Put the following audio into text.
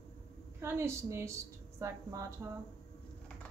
Kann ich nicht, sagt Martha.